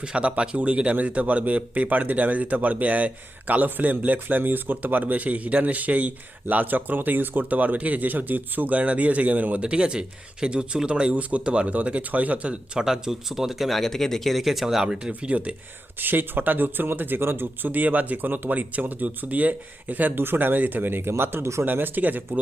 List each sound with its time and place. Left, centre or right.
0.0 s speech: right
9.6 s speech: centre
12.8 s speech: centre
15.3 s speech: right
16.0 s speech: right
21.1 s speech: right
21.6 s speech: right